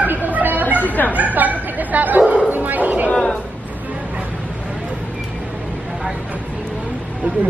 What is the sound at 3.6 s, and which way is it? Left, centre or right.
Vehicle, right.